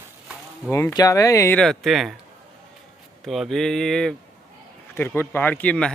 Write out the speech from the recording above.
घूम क्या रहे हैं, यहीं रहते हैं। तो अभी ये त्रिकुट पहाड़ की।